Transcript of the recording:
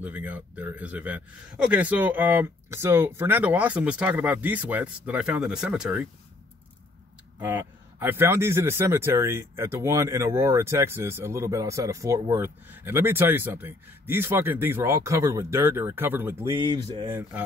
Living out there is a van. Okay, so Fernando Awesome was talking about these sweats that I found in a cemetery. I found these in a cemetery at the one in Aurora, Texas, a little bit outside of Fort Worth. And let me tell you something. These fucking things were all covered with dirt. They were covered with leaves and